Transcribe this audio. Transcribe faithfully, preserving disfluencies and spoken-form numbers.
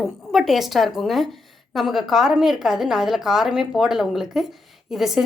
ரொம்ப டேஸ்ட்டாக இருக்குங்க. நமக்கு காரமே இருக்காது. நான் இதில் காரமே போடலை உங்களுக்கு. இதை செஞ்சு.